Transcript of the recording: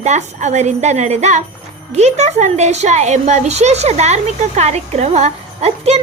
ದಾಸ್ ಅವರಿಂದ ನಡೆದ ಗೀತಾ ಸಂದೇಶ ಎಂಬ ವಿಶೇಷ ಧಾರ್ಮಿಕ ಕಾರ್ಯಕ್ರಮ ಅತ್ಯಂತ.